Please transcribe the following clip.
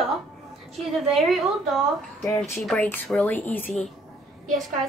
Doll. She's a very old doll. And she breaks really easy. Yes, guys.